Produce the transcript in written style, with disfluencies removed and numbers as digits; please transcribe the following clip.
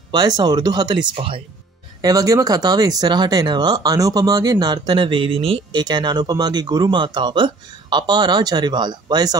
වයස අවුරුදු 45යි. ඒ වගේම කතාවේ ඉස්සරහට එනවා අනූපමාගේ නර්තන වේදිනී, ඒ කියන්නේ අනූපමාගේ ගුරු මාතාව අපාරා ජරිවාලා. වයස